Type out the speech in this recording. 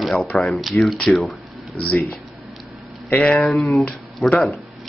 L prime, U2, Z. And we're done.